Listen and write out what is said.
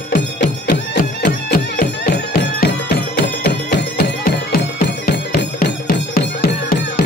(no speech)